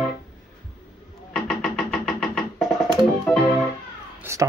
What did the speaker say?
Stop.